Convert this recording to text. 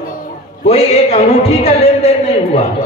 कोई एक अंगूठी का लेन देन नहीं हुआ।